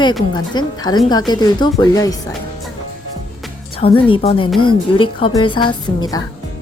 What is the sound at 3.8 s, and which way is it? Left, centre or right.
Speech, left.